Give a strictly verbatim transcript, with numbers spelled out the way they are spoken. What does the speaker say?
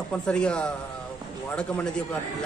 తప్పనిసరిగా వాడకం అనేది ఒక.